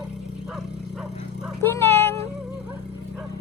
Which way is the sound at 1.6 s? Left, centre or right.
Centre.